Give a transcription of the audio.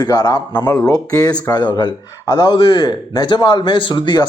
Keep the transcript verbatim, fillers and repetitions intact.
இருக்காராம் நம்ம லோகேஷ் கனகராஜ் அவர்கள். அதாவது நிஜமாலுமே ஸ்ருதி.